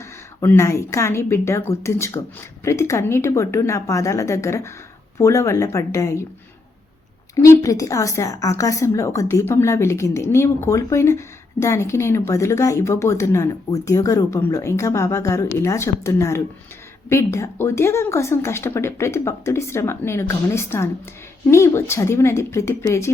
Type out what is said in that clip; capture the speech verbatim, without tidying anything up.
ఉన్నాయి. కానీ బిడ్డ, గుర్తుంచుకో, ప్రతి కన్నీటి బొట్టు నా పాదాల దగ్గర పూల వల్ల పడ్డాయి. నీ ప్రతి ఆశ ఆకాశంలో ఒక దీపంలా వెలిగింది. నీవు కోల్పోయిన దానికి నేను బదులుగా ఇవ్వబోతున్నాను, ఉద్యోగ రూపంలో. ఇంకా బాబాగారు ఇలా చెప్తున్నారు, బిడ్డ, ఉద్యోగం కోసం కష్టపడే ప్రతి భక్తుడి శ్రమ నేను గమనిస్తాను. నీవు చదివినది ప్రతి పేజీ.